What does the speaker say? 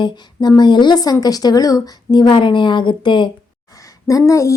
ನಮ್ಮ ಎಲ್ಲ ಸಂಕಷ್ಟಗಳು ನಿವಾರಣೆ ಆಗುತ್ತೆ. ನನ್ನ ಈ.